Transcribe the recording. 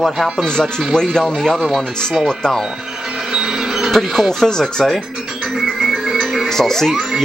What happens is that you weigh down the other one and slow it down. Pretty cool physics, eh? So see,